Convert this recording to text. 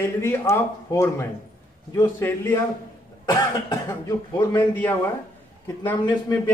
Salary of foreman, जो salary of जो foreman दिया हुआ है कितना हमने उसमें।